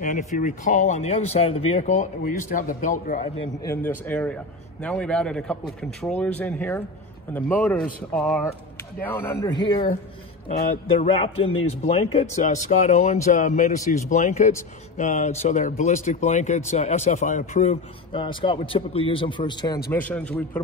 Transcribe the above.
And if you recall, on the other side of the vehicle, we used to have the belt drive in this area. Now we've added a couple of controllers in here, and the motors are down under here. They're wrapped in these blankets. Scott Owens made us these blankets. So they're ballistic blankets, SFI approved. Scott would typically use them for his transmissions. We put